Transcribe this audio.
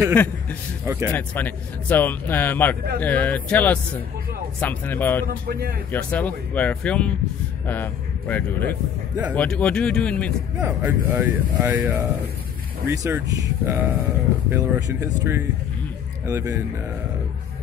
Okay. It's funny. So, Mark, tell us something about yourself. Where you're from? Where do you live? Yeah. What do you do in Minsk? No, I research Belarusian history. I live in